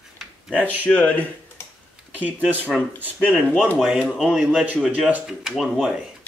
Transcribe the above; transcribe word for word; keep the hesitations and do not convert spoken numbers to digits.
That should keep this from spinning one way and only let you adjust it one way.